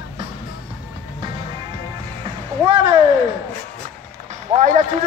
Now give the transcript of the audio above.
Ouais, bon, il a tout.